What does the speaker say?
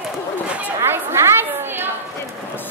ナイスナイス。